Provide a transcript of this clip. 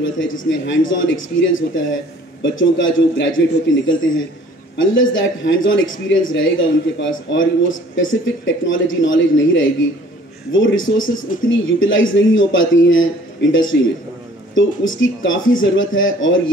ज़रूरत है जिसमें hands on experience होता है बच्चों का जो ग्रेजुएट होकर निकलते हैं। Unless that hands on experience रहेगा उनके पास और वो specific technology knowledge नहीं रहेगी, वो रिसोर्सेज उतनी यूटिलाइज नहीं हो पाती हैं इंडस्ट्री में, तो उसकी काफ़ी ज़रूरत है। और।